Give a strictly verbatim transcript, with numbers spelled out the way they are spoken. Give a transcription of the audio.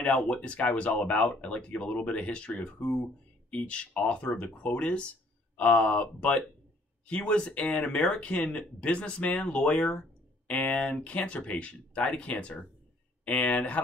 Out what this guy was all about, I'd like to give a little bit of history of who each author of the quote is. Uh, but he was an American businessman, lawyer, and cancer patient, died of cancer, and had